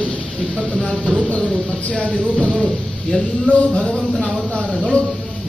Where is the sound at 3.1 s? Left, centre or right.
Centre.